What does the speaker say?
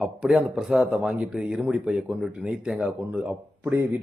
அப்படியே அந்த பிரசாதத்தை வாங்கிட்டு இருமுடி பையை கொண்டுட்டு நெய் தேங்காய் கொண்டு அப்படியே வீட்டுக்கு.